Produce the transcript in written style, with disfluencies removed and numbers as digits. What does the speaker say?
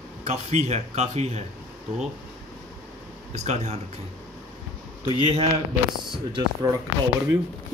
काफ़ी है, काफ़ी है, तो इसका ध्यान रखें। तो ये है बस जस्ट प्रोडक्ट का ओवरव्यू।